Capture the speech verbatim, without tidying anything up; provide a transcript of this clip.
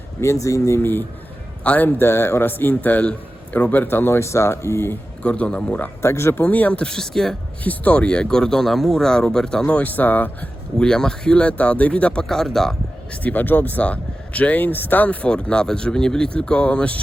Między innymi A M D oraz Intel, Roberta Noyce'a i Gordona Moore'a. Także pomijam te wszystkie historie Gordona Moore'a, Roberta Noyce'a, Williama Hewletta, Davida Packarda, Steve'a Jobsa, Jane Stanford nawet, żeby nie byli tylko mężczyźni.